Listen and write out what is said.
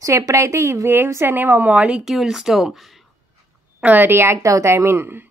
So ఎప్పుడైతే ఈ waves అనేవి ఆ మాలిక్యూల్స్తో రియాక్ట్ అవుతాయి, I mean.